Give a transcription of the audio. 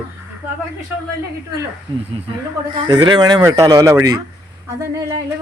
ഇപ്പൊ അവർക്ക് ഇഷ്ടമുള്ളതല്ലേ കിട്ടുമല്ലോ. അതിന് കൊടുക്കാൻ. എതിരെ വേണേ വെട്ടാലോ അല്ല വഴി. അതന്നെയല്ല, അതില്.